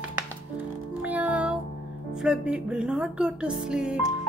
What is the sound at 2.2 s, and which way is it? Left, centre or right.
Speech, centre.